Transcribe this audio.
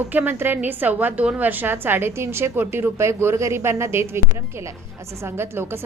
मुख्यमंत्र्यांनी 2.25 वर्षात 350 कोटी रुपये गोरगरिबांना देत विक्रम केलाय, असं सांगत लोकसभा.